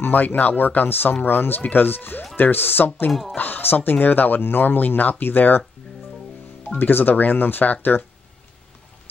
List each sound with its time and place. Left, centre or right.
0.0 s speech: left
3.1 s speech: centre
3.3 s speech: left
4.4 s speech: left
6.8 s speech: left